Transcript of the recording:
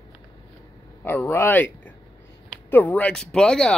All right, the Rex Bugout.